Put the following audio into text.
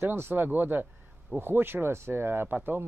14 года ухудшилось, а потом.